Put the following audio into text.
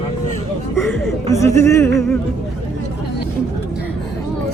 Özür dilerim.